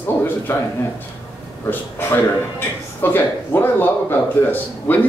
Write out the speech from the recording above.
Oh, there's a giant ant. Or spider ant. Okay, what I love about this, when you